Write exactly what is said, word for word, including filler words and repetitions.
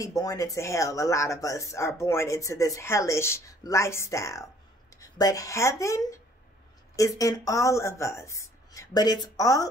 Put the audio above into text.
Born into hell. A lot of us are born into this hellish lifestyle. But heaven is in all of us. But it's all